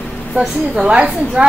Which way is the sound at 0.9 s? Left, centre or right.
Right.